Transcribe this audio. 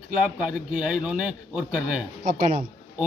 खिलाफ कार्य किया है इन्होंने और कर रहे हैं। आपका नाम?